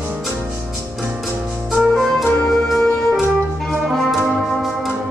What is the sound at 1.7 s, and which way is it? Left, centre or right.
Music, centre.